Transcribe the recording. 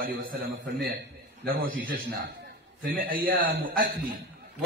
وسلم فەرمێ لە ڕۆژی جەژنا فەرمێ أيام أكل.